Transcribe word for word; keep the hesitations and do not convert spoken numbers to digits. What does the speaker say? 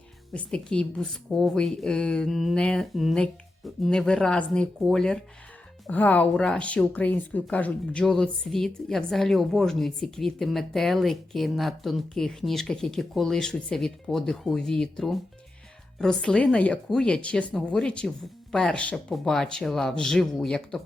Ось такий бусковий, не, не, невиразний колір. Гаура, ще українською кажуть бджолоцвіт. Я взагалі обожнюю ці квіти-метелики на тонких ніжках, які колишуться від подиху вітру. Рослина, яку я, чесно говорячи, вперше побачила вживу, як то.